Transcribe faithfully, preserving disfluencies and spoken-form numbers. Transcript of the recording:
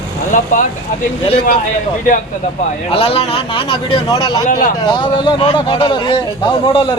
ಅಲ್ಲಪ್ಪ, ಅದು ಹೆಂಗ್ ವಿಡಿಯೋ ಆಗ್ತದಪ್ಪ ಹೇಳು. ಅಲ್ಲಲ್ಲ ಅಣ್ಣ, ನಾನು ಆ ವಿಡಿಯೋ ನೋಡಲ್ಲ ಅಂತ ಹೇಳ್ತಾ ಇರೋದು. ನಾವೆಲ್ಲ ನೋಡಕ್ ಆಗಲ್ಲ ರೀ, ನಾವು ನೋಡಲ್ಲ.